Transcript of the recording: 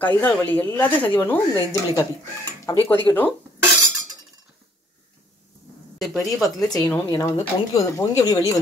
கைகால் வலி எல்லாத்தையும் சரி பண்ணும் இந்த இஞ்சி மல்லி காப்பி. அப்படியே கொதிக்கட்டும். இது பெரிய பாத்திரத்துலேயே செய்யணும். ஏன்னா வந்து பொங்கி அப்படியே வெளியே.